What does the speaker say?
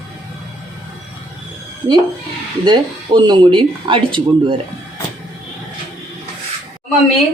ഇനി ഇത് ഒന്നും കൂടി അടിച്ചു കൊണ്ടുവരാം. മമ്മി.